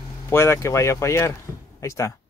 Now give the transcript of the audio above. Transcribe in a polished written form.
Pueda que vaya a fallar. Ahí está.